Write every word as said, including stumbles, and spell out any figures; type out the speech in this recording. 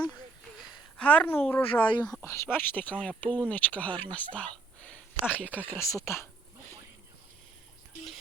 Гарного урожаю. Ось, бачите, яка моя полуничка гарна стала. Ах, яка красота.